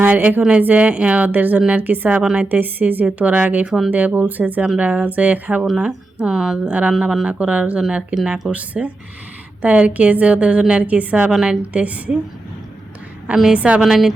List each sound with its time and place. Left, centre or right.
0.0 s a woman's voice: right
2.2 s a woman's voice: right
2.5 s a woman's voice: right
3.7 s a woman's voice: centre
3.9 s a woman's voice: right
5.8 s speech: centre
6.7 s a woman's voice: right
6.9 s speech: centre
7.3 s a woman's voice: right
10.8 s a woman's voice: right
11.3 s a woman's voice: centre
11.6 s a woman's voice: right
13.5 s a woman's voice: right
13.8 s speech: centre